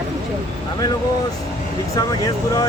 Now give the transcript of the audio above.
અમે લોકો રિક્ષામાં ગેસ પુરાવા.